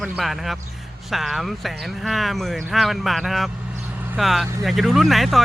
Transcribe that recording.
บาทนะครับ 355,000 บาทนะครับ ก็อยากจะดูรุ่นไหนต่อ